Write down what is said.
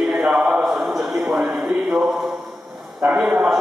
Viene trabajando hace mucho tiempo en el distrito. También la mayor.